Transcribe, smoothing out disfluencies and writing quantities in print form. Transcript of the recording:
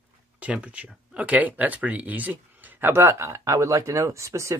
Temperature. Okay, that's pretty easy. How about I would like to know specific